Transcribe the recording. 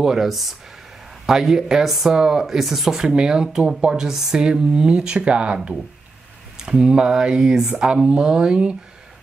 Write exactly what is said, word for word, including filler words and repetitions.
Aí essa, esse sofrimento pode ser mitigado, mas a mãe